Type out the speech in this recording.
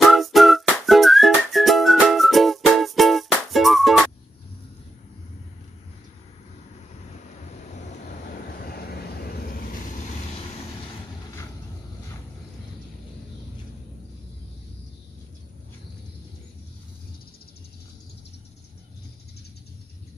(no speech)